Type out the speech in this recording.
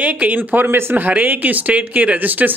एक इंफॉर्मेशन हर एक स्टेट के रजिस्ट्रेशन।